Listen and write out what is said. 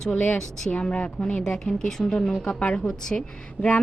চলে আসছি আমরা এখন। এই দেখেন কি সুন্দর নৌকা পার হচ্ছে। গ্রাম।